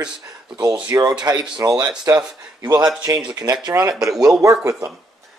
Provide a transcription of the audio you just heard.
the Goal Zero types and all that stuff. You will have to change the connector on it, but it will work with them.